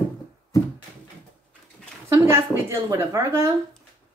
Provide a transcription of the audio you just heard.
Some of you guys could be dealing with a Virgo.